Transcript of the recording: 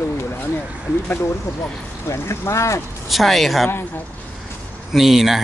ดูอยู่แล้วเนี่ย อันนี้มาดูที่ผมบอกเหมือนกันมาก ใช่ครับ มากครับ นี่นะ